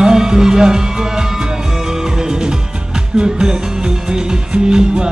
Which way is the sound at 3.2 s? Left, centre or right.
Centre.